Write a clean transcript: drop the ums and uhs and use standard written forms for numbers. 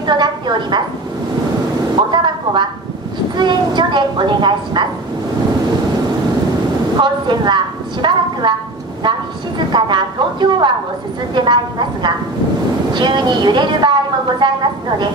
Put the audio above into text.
となっております。おタバコは喫煙所でお願いします。本船はしばらくは波静かな東京湾を進んでまいりますが、急に揺れる場合もございますので。